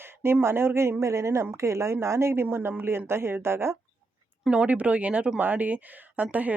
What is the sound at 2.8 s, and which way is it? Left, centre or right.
Speech, right.